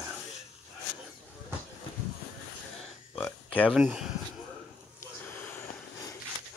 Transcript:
But Kevin,